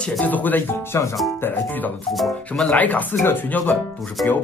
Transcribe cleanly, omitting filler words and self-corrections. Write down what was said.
且这次会在影像上带来巨大的突破，什么徕卡42全焦段都是标。